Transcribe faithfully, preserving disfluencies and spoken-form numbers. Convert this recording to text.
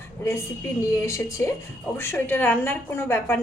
Recipe নিয়ে এসেছে। অবশ্য এটা রান্নার কোনো ব্যাপার।